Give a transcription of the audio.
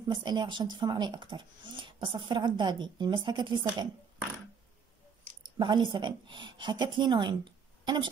مسألة عشان تفهم علي أكتر. بصفر عدادي، المس حكت لي 7، بعلي 7، حكت لي 9، أنا مش.